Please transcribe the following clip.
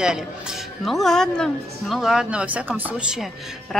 Взяли. Ну ладно, ну ладно, во всяком случае,